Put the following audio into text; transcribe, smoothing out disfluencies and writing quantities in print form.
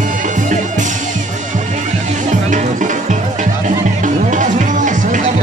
Una más, una más.